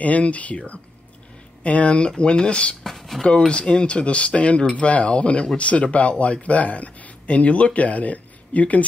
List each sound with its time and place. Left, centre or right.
0.0 s speech: left
2.8 s speech: centre
3.2 s speech: left